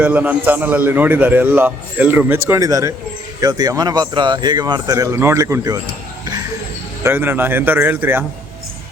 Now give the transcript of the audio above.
ಎಲ್ಲ ನನ್ನ ಚಾನಲಲ್ಲಿ ನೋಡಿದ್ದಾರೆ, ಎಲ್ಲ ಎಲ್ಲರೂ ಮೆಚ್ಕೊಂಡಿದ್ದಾರೆ. ಇವತ್ತು ಯಮನ ಪಾತ್ರ ಹೇಗೆ ಮಾಡ್ತಾರೆ ಎಲ್ಲ ನೋಡ್ಲಿಕ್ಕೆ ಉಂಟು ಇವತ್ತು. ರವೀಂದ್ರಣ್ಣ, ಎಂತಾರು ಹೇಳ್ತೀರಾ?